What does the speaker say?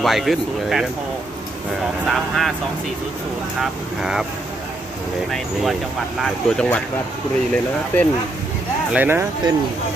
ไวขึ้นอะไรเงี้ย 086 235 2400 ครับ ครับ ในตัวจังหวัดราช ในตัวจังหวัดราชบุรีเลยนะ เส้นอะไรนะ เส้น